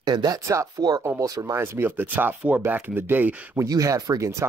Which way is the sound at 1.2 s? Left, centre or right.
Right.